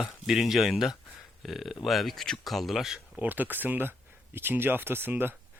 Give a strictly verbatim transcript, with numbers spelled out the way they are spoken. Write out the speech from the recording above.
Birinci ayında e, bayağı bir küçük kaldılar. Orta kısımda ikinci haftasında.